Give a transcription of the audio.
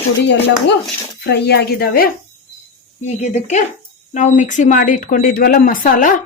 ಪುಡಿ ಎಲ್ಲವೂ ಫ್ರೈ ಆಗಿದ್ದಾವೆ. ಈಗ ಇದಕ್ಕೆ ನಾವು ಮಿಕ್ಸಿ ಮಾಡಿ ಇಟ್ಕೊಂಡಿದ್ವಲ್ಲ ಮಸಾಲ.